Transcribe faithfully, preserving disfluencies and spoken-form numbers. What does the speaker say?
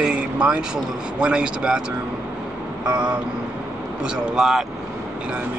Mindful of when I used the bathroom. Um, was a lot, you know what I mean?